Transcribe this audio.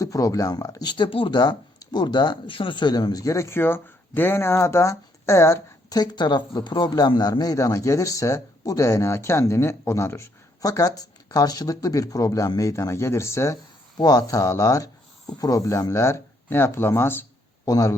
Problem var. İşte burada şunu söylememiz gerekiyor. DNA'da eğer tek taraflı problemler meydana gelirse bu DNA kendini onarır. Fakat karşılıklı bir problem meydana gelirse bu hatalar, bu problemler ne yapılamaz? Onarılamaz.